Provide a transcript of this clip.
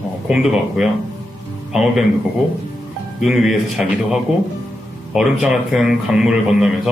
곰도 봤고요. 방울뱀도 보고 눈 위에서 자기도 하고 얼음장 같은 강물을 건너면서.